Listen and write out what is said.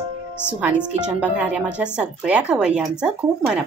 Suhani's kitchen बघणाऱ्या माझ्या सगळ्या खवय्यांचं खूप मनापासून.